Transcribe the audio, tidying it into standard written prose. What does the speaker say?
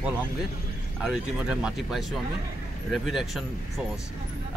সফল হ'মগৈ আৰু ইতিমধ্যে মাতি পাইছোঁ আমি rapid action force.